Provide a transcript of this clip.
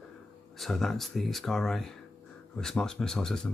So that's the Skyray with Smart Missile System.